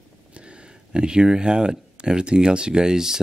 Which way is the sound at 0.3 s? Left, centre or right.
Right.